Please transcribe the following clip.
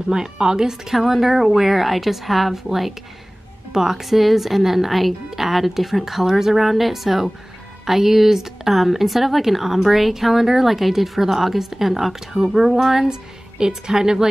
My August calendar, where I just have like boxes and then I add different colors around it. So I used, instead of like an ombre calendar like I did for the August and October ones, it's kind of like